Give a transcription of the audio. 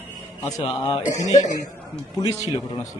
আচ্ছা, এখানে পুলিশ ছিল ঘটনাস্থলে?